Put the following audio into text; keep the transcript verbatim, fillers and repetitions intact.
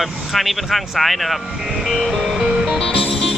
ข้างนี้เป็นข้างซ้ายนะครับ